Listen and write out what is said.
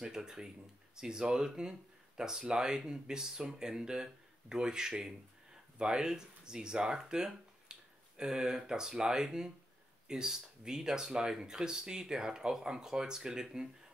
Kriegen. Sie sollten das Leiden bis zum Ende durchstehen, weil sie sagte, das Leiden ist wie das Leiden Christi, der hat auch am Kreuz gelitten.